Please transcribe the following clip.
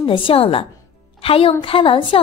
的笑了，还用开玩笑。